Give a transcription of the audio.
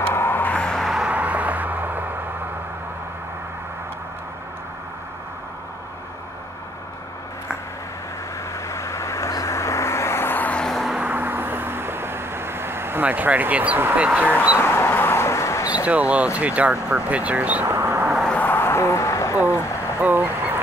I might try to get some pictures. Still a little too dark for pictures. Oh, oh, oh.